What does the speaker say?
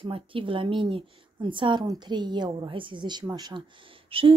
Aproximativ la mine în țară un 3 euro, hai să zicem așa. Și